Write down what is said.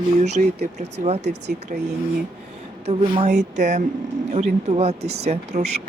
Жити, працювати в цій країні, то ви маєте орієнтуватися трошки.